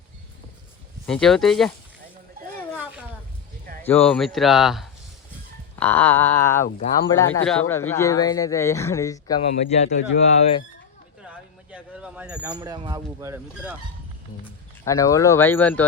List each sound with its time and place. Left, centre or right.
1.0 s speech: centre
3.8 s speech: centre
6.7 s speech: left
7.2 s speech: centre; by 9.9 s left
11.7 s speech: centre
14.4 s speech: centre